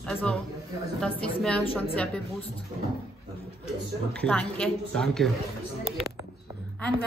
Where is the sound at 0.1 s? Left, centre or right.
Centre.